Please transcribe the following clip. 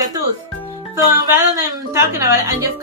Tattoos. So rather than talking about it, I'm just